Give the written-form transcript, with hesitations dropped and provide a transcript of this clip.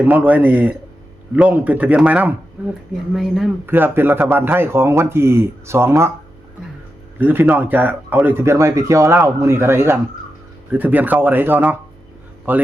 หมอรวยนี่ลงเป็นทะเบียนใหม่นำ ลงทะเบียนใหม่นำ เพื่อเป็นรัฐบาลไทยของวันที่ 2 เนาะ จ้ะ หรือพี่น้องจะเอาเลขทะเบียนใหม่ไปเที่ยวลาวมื้อนี้ก็ได้คือกัน หรือทะเบียนเก่าก็ได้คือเก่าเนาะ